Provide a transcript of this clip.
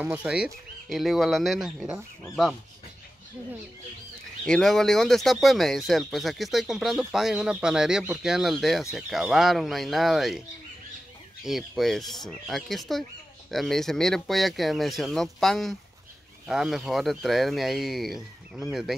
Vamos a ir. Y le digo a la nena, mira, nos vamos. Y luego le digo, ¿dónde está? Pues me dice él, pues aquí estoy comprando pan en una panadería porque ya en la aldea se acabaron, no hay nada. Y pues aquí estoy. Me dice, mire pues, ya que mencionó pan, hágame favor de traerme ahí unos mis 20.